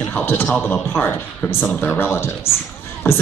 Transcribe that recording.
Can help to tell them apart from some of their relatives.